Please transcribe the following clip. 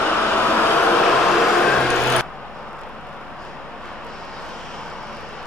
(no speech)